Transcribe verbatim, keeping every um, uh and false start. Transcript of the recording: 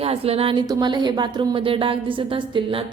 घासलं ना आणि तुम्हाला हे बाथरूममध्ये डाग दिसत असतील ना.